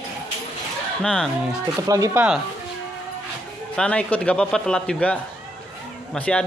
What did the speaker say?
Nangis, tutup lagi, Pal. Sana ikut, gak apa-apa telat juga. Masih ada.